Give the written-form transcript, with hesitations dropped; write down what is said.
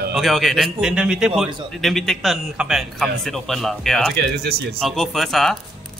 Okay. Then we take turn. Come back, come and sit open lah. Okay, ah. It's okay, just see. I'll go first ah.